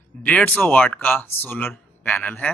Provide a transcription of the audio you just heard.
150 वाट का solar panel है।